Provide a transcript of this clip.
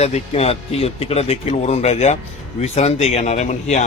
तिकडे देखील वरुण राजा विश्रांती घेणार आहे. म्हणून ही.